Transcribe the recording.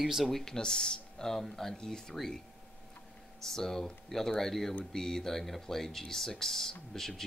Leaves a weakness on e3. So the other idea would be that I'm going to play g6, bishop.